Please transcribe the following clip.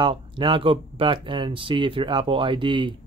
Now go back and see if your Apple ID